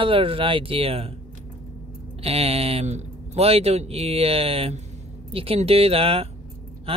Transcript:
Another idea. Why don't you, you can do that.